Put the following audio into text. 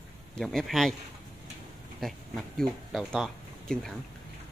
Dòng F2. Đây, mặt vuông, đầu to, chân thẳng.